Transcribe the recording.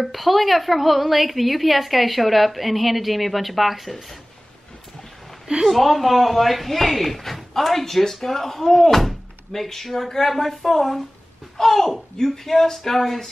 Pulling up from Houghton Lake, the UPS guy showed up and handed Jamie a bunch of boxes. So I'm all like, hey, I just got home. Make sure I grab my phone. Oh, UPS guy is